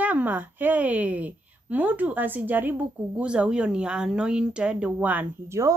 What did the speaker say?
Hey, mtu asijaribu kuguza huyo, ni anointed one. Yo.